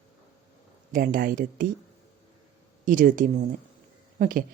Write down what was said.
2023. Okay.